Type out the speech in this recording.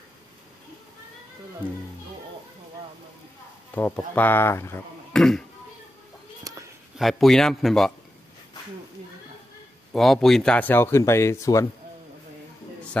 ท่อประปานะครับ ขายปุ๋ยน้ำแม่นบ่ อ๋อ ปุ๋ยตาแซวขึ้นไปสวน เออ เอาไป